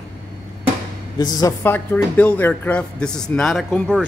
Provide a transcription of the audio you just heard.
This is a factory built aircraft. This is not a conversion.